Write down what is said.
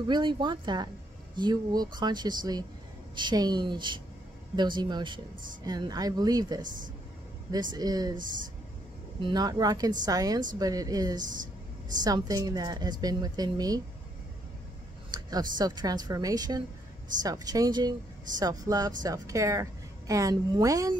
Really want that, you will consciously change those emotions. And I believe this. This is not rocket science, but it is something that has been within me of self-transformation, self-changing, self-love, self-care. And when